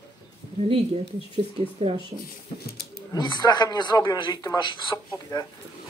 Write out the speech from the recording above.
Religie też wszystkie straszą. Nic strachem nie zrobią, jeżeli ty masz w sobie.